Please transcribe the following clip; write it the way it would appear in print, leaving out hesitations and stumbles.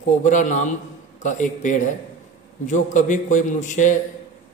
Cobra नाम का एक पेड़ है जो कभी कोई मनुष्य।